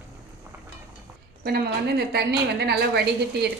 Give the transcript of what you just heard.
இப்போ நம்ம வந்து இந்த தண்ணி வந்து நல்லா வடிகட்டி.